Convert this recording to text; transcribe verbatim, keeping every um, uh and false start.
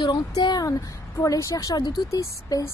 Lanterne pour les chercheurs de toute espèce.